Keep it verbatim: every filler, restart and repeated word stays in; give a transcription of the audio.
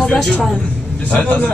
Restaurant.